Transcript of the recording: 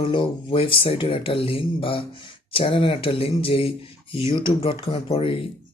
হলো ওয়েবসাইটের একটা লিঙ্ক বা চ্যানেলের একটা লিঙ্ক, যেই youtube.com-এর পরেই।